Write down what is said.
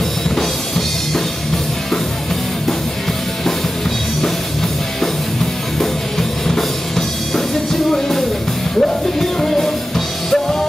Listen to him, I can hear him.